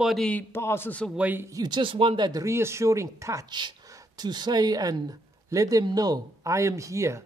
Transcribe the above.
Somebody passes away, you just want that reassuring touch to say and let them know, I am here.